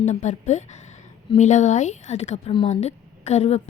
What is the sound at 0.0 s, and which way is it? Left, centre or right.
A woman's voice, left.